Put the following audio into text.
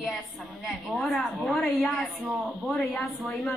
Jesam, nevina. Bora i ja smo imali.